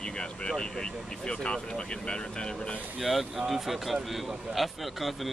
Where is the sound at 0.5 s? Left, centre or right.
Centre.